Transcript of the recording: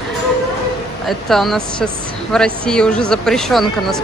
Это у нас сейчас в России уже запрещенка, насколько.